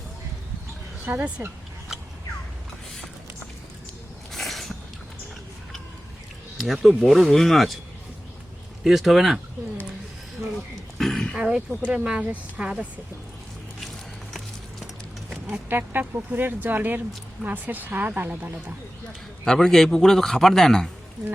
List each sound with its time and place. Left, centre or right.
1.1 s speech: right
4.3 s a sound: centre
6.8 s a man's voice: centre
8.8 s a man's voice: centre
10.9 s throat clearing: centre
11.3 s speech: centre
15.7 s speech: right
19.5 s a man's voice: centre